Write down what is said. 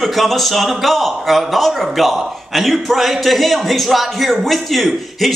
Become a son of God, or a daughter of God. And you pray to Him. He's right here with you. He's